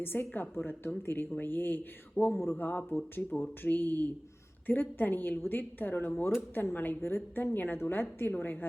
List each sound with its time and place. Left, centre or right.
0.0 s a woman's voice: left